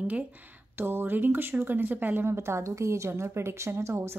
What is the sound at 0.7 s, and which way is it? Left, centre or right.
Speech, right.